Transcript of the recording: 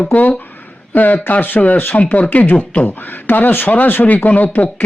তার সম্পর্কে যুক্ত। তারা সরাসরি কোনো পক্ষে।